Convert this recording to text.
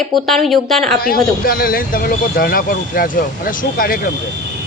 પોતાનું યોગદાન આપ્યું હતું. મુદ્દાને લઈને તમે લોકો ધરણા પર ઉતર્યા છો અને શું કાર્યક્રમ છે?